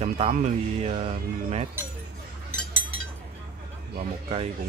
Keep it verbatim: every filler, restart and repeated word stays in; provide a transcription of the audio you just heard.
trăm tám mươi mi li mét và một cây cũng.